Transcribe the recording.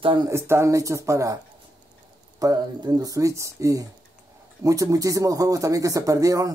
Están hechos para Nintendo Switch y muchísimos juegos también que se perdieron.